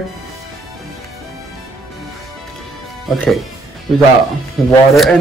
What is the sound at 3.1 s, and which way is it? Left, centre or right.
Speech, centre.